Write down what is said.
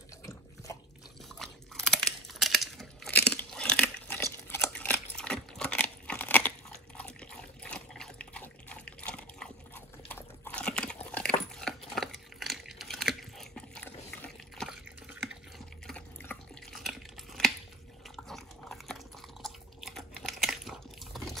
(no speech)